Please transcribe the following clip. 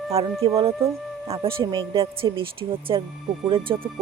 কারণ কি বলতো, আকাশে মেঘ ডাকছে, বৃষ্টি হচ্ছে, আর পুকুরের যত